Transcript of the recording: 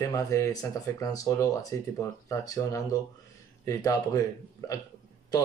Temas de Santa Fe Klan solo, así tipo reaccionando y tal, porque todo.